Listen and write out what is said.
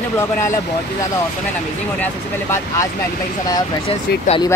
Blog होने वाला है बहुत ही ज़्यादा awesome and amazing होने वाला है। सबसे पहले बात, आज मैं अली भाई के साथ आया फैशन स्ट्रीट। तो अली भाई।